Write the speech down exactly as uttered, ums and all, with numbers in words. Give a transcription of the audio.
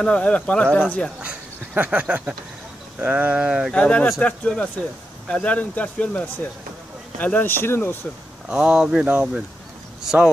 Evet, bana benzeyen. He, Ellerine dert görməsin, əllərin dert görməsin, əllərin şirin olsun. Amin, amin. Sağ ol.